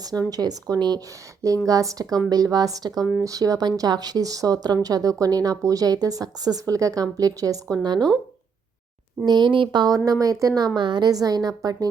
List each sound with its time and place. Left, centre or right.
0.0 s speech: right
1.6 s speech: right
7.8 s speech: right
9.2 s speech: right
10.1 s speech: right
10.8 s speech: right